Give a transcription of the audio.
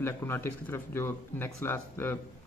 Electromagnetics की तरफ जो नेक्स्ट क्लास।